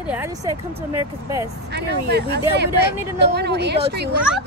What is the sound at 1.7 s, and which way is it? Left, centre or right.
A woman's voice, right.